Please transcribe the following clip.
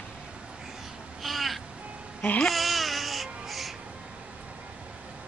え？